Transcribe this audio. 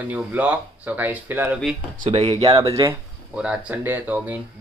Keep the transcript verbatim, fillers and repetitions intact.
New blog. So guys फिलहाल अभी सुबह के ग्यारह बज रहे हैं और आज संडे है, तो अगेन।